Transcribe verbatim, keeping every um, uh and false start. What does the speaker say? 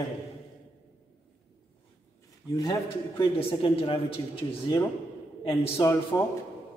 You'll have to equate the second derivative to zero and solve for.